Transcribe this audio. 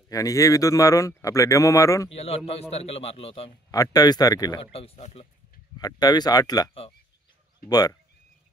आणि हे विद्युत मारून, आपलं डेमो मारून? याला 28 तारखेला मारलं होतं आम्ही. 28 तारखेला. 28/8ला. 28/8ला. हो. बर.